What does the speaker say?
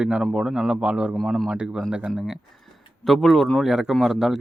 நரம்போடு நல்ல பால் வர்க்கமான மாட்டுக்கு பிறந்த கன்றுங்க. தொப்புள் ஒரு நூல் இறக்கமாக இருந்தால்.